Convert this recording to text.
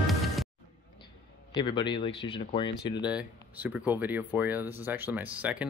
Hey everybody, Lakes Region Aquariums here today. Super cool video for you. This is actually my second